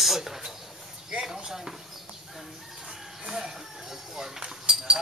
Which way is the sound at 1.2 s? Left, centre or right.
Centre.